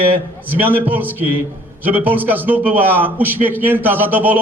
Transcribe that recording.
Zmiany Polski, żeby Polska znów była uśmiechnięta, zadowolona.